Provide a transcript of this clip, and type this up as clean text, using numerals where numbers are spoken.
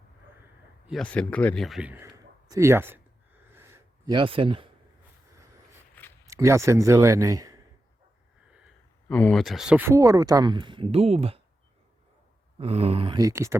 Ясен, клен я вже. Це ясен. Ясен. Ясен зелений. От. Софору там, дуб. Якісь там.